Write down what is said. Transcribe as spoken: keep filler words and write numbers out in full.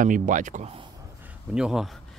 Мій батько. У нього.